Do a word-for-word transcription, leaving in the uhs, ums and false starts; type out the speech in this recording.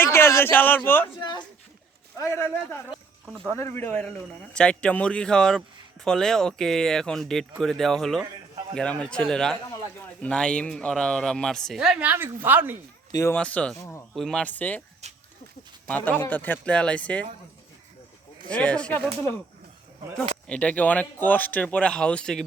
কে আছে শালার পর? কোন ধনের ভিডিও ভাইরাল হলো না। চারটা মুরগি খাওয়ার ফলে ওকে এখন ডেট করে দেওয়া হলো। গ্রামের ছেলেরা নাইম ওরা ওরা মারছে। এই আমি ভাবনি। তুইও মারছ? ওই মারছে, মাথা মাথা থেতলে আলাইছে। শেষ। এটাকে অনেক কষ্টের পরে হাউস থেকে।